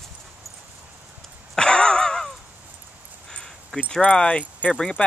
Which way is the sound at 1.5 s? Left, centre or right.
Centre.